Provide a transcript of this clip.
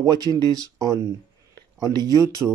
Watching this on the YouTube.